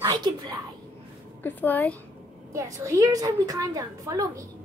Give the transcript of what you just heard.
I can fly. You can fly? Yeah, so here's how we climb down. Follow me.